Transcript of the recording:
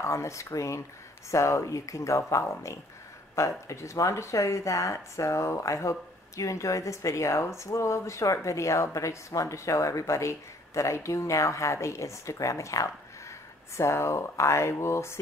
On the screen so you can go follow me. But I just wanted to show you that, so I hope you enjoyed this video. It's a little of a short video, but I just wanted to show everybody that I do now have a Instagram account. So I will see